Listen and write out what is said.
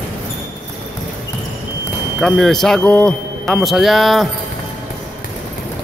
Cambio de saco. Vamos allá.